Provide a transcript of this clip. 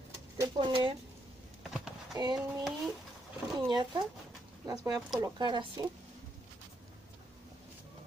De poner en mi piñata. Las voy a colocar así.